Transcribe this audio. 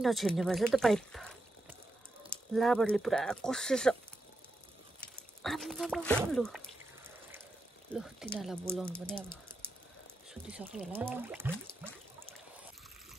नछिर्ने भएछ नि त पाइप, लाबरले पुरा कसेछ। आम्मामा, लु लु तिनीहरूलाई बोलाउनु पनि अब सुतिसक्यो होला।